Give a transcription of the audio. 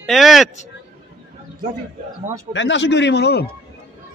Evet. Zaten maaş Ben nasıl göreyim onu oğlum?